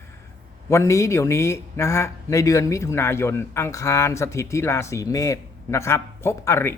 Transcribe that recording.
วันนี้เดี๋ยวนี้นะฮะในเดือนมิถุนายนอังคารสถิตที่ราศีเมษนะครับพบอริ